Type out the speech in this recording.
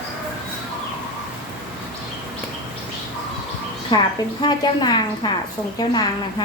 ค่ะเป็นผ้าเจ้านางค่ะทรงเจ้านางนะคะ